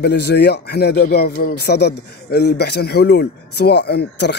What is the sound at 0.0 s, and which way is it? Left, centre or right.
Speech, left.